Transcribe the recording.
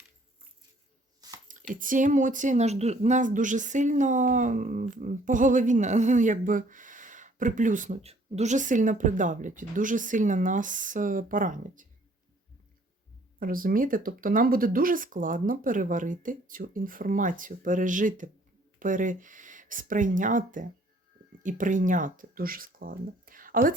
І ці емоції нас дуже сильно по голові якби приплюснуть, дуже сильно придавлять, дуже сильно нас поранять. Розумієте? Тобто нам буде дуже складно переварити цю інформацію, пережити, пересприйняти і прийняти дуже складно. Але